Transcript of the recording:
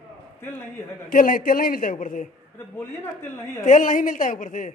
तेल नहीं है गाड़ी। तेल नहीं मिलता है ऊपर से। अरे बोलिए ना, तेल नहीं है। तेल नहीं मिलता है ऊपर से।